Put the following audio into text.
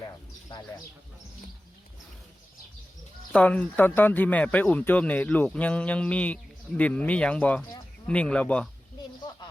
ตอนที่แม่ไปอุ้มโจมนี่ลูกยังมีดิ้นมีหยังบ่นิ่งแล้วบ่ ดิ้นก็ออก